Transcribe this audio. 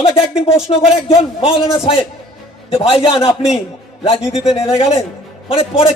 আমাকে একদিন প্রশ্ন করে একজন মাওলানা সাহেব যে ভাইজান আপনি রাজনীতিতে নেমে গেলেন, মানে পরে।